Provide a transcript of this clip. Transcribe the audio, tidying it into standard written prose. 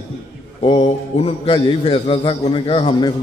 वो उनका यही फैसला था। उन्होंने कहा हमने।